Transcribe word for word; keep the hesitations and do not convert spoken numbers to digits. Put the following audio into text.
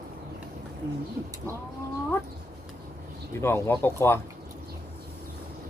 อืม พี่น้องหัวปลาคอ